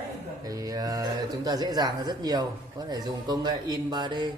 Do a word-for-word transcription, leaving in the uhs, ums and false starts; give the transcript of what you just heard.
Thì uh, chúng ta dễ dàng hơn rất nhiều, có thể dùng công nghệ in ba D.